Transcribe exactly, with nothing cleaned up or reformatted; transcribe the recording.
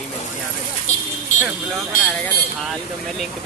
मिलती है यहाँ पे। ब्लॉग बना रहेगा तो। हाँ तो मैं लिंक।